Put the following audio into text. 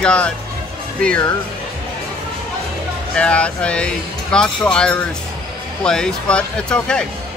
Got beer at a not so Irish place, but it's okay.